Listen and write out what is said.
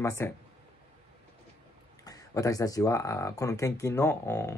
ません。私たちはこの献金の